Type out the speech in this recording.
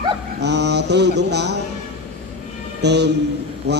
Tôi cũng đã tìm và.